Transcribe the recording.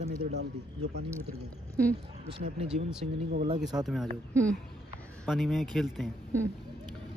इधर डाल दी, जो पानी में उतर गया। उसने अपनी जीवन संगिनी को बोला कि साथ में आ जाओ, पानी में खेलते हैं।